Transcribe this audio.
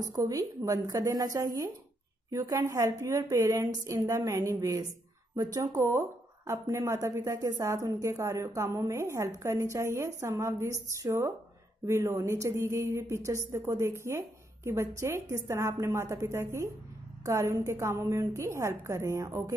उसको भी बंद कर देना चाहिए। You can help your parents in the many ways. बच्चों को अपने माता पिता के साथ उनके कार्यों कामों में हेल्प करनी चाहिए। Some of this show below. नीचे दी गई हुई पिक्चर्स को देखिए कि बच्चे किस तरह अपने माता पिता की कार्य उनके कामों में उनकी हेल्प कर रहे हैं। ओके।